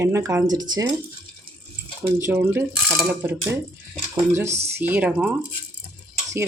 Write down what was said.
எண்ணெய் காஞ்சிருச்சு. கொஞ்சோண்டு கடலைப்பருப்பு, கொஞ்சம் சீரகம்.